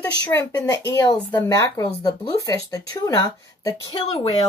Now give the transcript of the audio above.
The shrimp and the eels, the mackerels, the bluefish, the tuna, the killer whale.